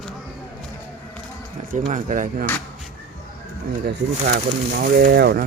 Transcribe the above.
ทีมงานก็ได้พี่น้อง อันนี้ก็สินค้าเพิ่นเหมาแล้วนะ